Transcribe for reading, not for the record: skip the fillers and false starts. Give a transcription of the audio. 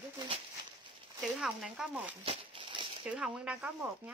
Chữ hồng đang có một. Chữ hồng Nguyên đang có một nhá.